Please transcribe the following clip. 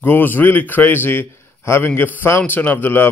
goes really crazy, having a fountain of the lava.